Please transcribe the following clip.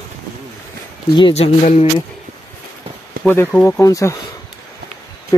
ये जंगल में वो देखो, वो कौन सा।